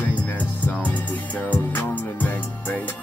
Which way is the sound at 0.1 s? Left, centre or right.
Centre.